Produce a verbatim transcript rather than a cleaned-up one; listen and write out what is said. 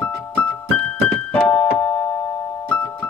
(no speech)